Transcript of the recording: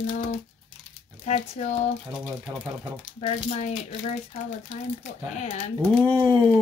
No. Petal. Petal, petal, petal, petal. Bergmite, Reverse Holo Time Pull, and... Ooh!